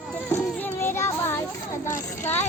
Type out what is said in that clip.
Hepinize merhaba arkadaşlar.